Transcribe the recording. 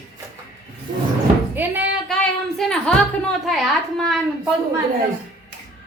એને કાંઈ આમ છે ને હક નો થાય હાથમાં ને પગમાં ને.